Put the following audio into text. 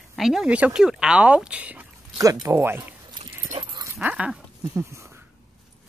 I know, you're so cute. Ouch. Good boy. Uh-uh.